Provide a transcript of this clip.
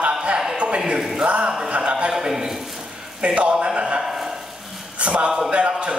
การแพทย์เนี่ยก็เป็นหนึ่งล่ามในทางการแพทย์ก็เป็นหนึ่ง ในตอนนั้นนะฮะ สมาคมได้รับเชิญ